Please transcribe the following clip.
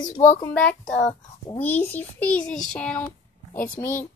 Welcome back to Weezy Freezy's channel. It's me,